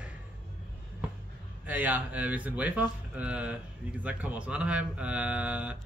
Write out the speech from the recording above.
Ja, wir sind Wave Off. Wie gesagt, kommen aus Mannheim.